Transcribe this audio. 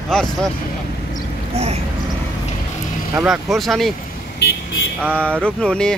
हस् हस्। हाम्रा खोर्सानी रोप्नुहुने।